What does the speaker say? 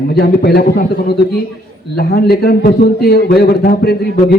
म्हणजे आम्ही पहिल्यापासून असं बनवतो की लहान लेकरांपासून ते वयोवृद्धापर्यंत जरी बघितलं.